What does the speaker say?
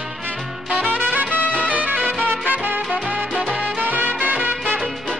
(no speech)